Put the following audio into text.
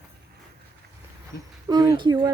คิ้ว